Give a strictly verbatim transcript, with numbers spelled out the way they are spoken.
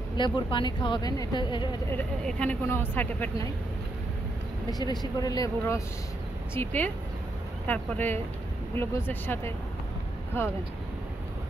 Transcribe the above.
লেবুর পানি খাওয়াবেন, এটা এখানে কোনো সাইড এফেক্ট নাই। বেশি বেশি করে লেবুর রস চিপে তারপরে গ্লুকোজের সাথে খাওয়াবেন।